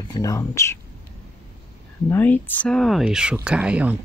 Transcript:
Wewnątrz. No i co? I szukają.